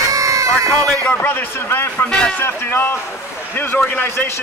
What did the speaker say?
Our colleague, our brother Sylvain from the SF du Nord, his organization.